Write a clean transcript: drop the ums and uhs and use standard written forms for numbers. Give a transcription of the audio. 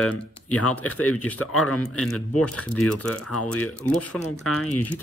Je haalt echt eventjes de arm en het borstgedeelte haal je los van elkaar. Je ziet